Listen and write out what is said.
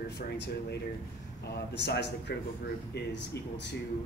Referring to it later, the size of the critical group is equal to